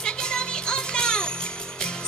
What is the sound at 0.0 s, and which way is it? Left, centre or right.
Music, left.